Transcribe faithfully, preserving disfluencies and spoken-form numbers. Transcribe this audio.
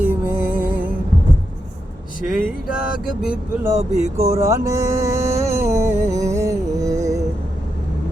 সেই ডাক বিপ্লবী কোরআনে।